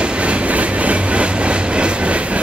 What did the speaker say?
(no speech)